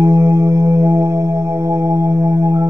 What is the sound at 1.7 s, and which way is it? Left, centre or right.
Music, right.